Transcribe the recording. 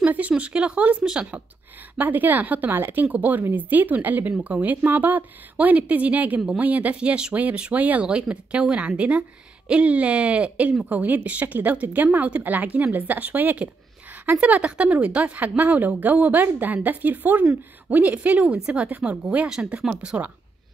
مفيش مشكلة خالص، مش هنحطه. بعد كده هنحط معلقتين كبار من الزيت ونقلب المكونات مع بعض، وهنبتدي نعجن بميه دافيه شوية بشوية لغاية ما تتكون عندنا المكونات بالشكل ده وتتجمع وتبقى العجينة ملزقه شوية كده. هنسيبها تختمر ويتضاعف حجمها، ولو الجو برد هندفي الفرن ونقفله ونسيبها تخمر جواه عشان تخمر بسرعة.